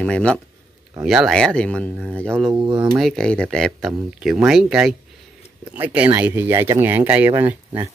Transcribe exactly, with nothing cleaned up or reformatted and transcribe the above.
Mềm lắm. Còn giá lẻ thì mình giao lưu mấy cây đẹp đẹp tầm triệu mấy cây. Mấy cây này thì vài trăm ngàn cây các bạn ơi nè.